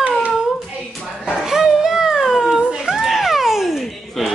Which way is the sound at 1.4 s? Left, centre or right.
Centre.